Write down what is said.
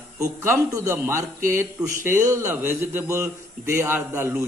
Who come to the market to sell the vegetable, they are the losers.